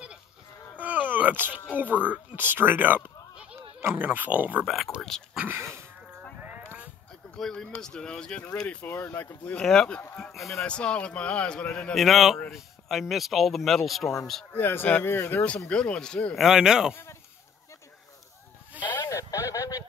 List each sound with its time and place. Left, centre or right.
0.7 s groan: right
1.7 s speech: right
5.1 s a man's voice: centre
7.3 s a man's voice: centre
8.8 s speech: left
9.4 s a man's voice: centre
10.3 s speech: centre
10.6 s a man's voice: centre
11.9 s speech: centre
14.5 s speech: left
15.4 s a man's voice: centre
16.3 s speech: centre
16.9 s goat: left
18.9 s a sound: left